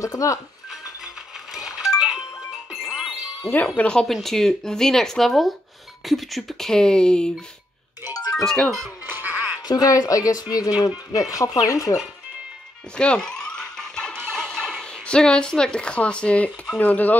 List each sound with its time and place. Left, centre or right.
0.0 s speech: left
0.7 s music: centre
3.6 s speech: centre
8.0 s music: left
8.4 s speech: centre
9.0 s music: right
9.6 s speech: left
12.9 s music: centre
16.7 s speech: left